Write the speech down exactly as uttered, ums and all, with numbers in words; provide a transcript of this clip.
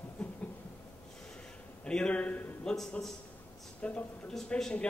Any other, let's, let's step up the participation, guys.